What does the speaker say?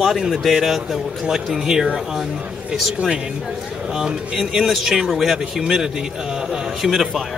Plotting the data that we're collecting here on a screen. In this chamber we have a humidifier.